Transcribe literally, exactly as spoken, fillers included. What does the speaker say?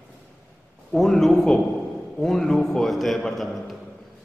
Un lujo, un lujo este departamento.